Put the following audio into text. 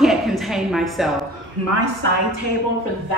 Can't contain myself. My side table for that.